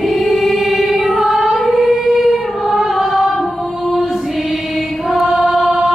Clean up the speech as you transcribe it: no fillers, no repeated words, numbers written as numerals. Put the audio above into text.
Viva, viva la musica!